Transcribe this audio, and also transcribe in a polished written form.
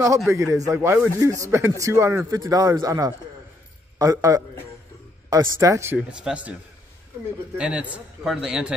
How big it is. Like, why would you spend $250 on a statue? It's festive. And it's part of the anti.